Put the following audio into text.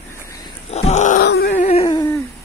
Amen.